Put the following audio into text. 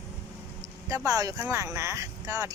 เจ้าบ่าวอยู่ข้างหลังนะ ก็